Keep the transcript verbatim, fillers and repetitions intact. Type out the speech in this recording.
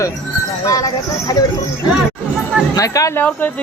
नाही, काढल्यावर कळते.